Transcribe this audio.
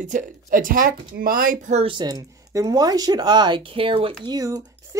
attack my person, then why should I care what you